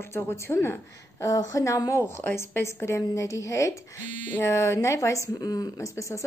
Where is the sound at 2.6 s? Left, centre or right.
Left.